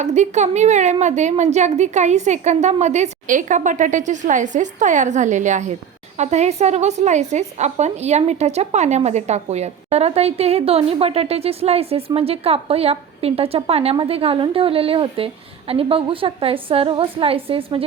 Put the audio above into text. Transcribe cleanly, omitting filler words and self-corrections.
अगदी कमी वेळेमध्ये, म्हणजे अगदी काही सेकंदामध्येच एका बटाट्याचे स्लायसेस तयार झालेले आहेत. आता हे सर्व स्लायसेस आपण या मिठाच्या पाण्यामध्ये टाकूयात. तर आता इथे हे दोन्ही बटाट्याचे स्लायसेस म्हणजे काप या मिठाच्या पाण्यामध्ये घालून ठेवलेले होते आणि बघू शकताय सर्व स्लायसेस म्हणजे.